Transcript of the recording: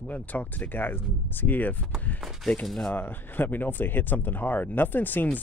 I'm going to talk to the guys and see if they can let me know if they hit something hard. Nothing seems